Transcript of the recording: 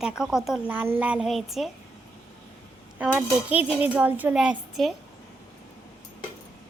দেখো কত লাল লাল হয়েছে, আমার দেখেই জিভে জল চলে আসছে।